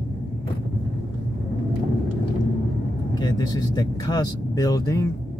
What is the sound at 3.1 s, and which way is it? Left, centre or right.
Speech, centre.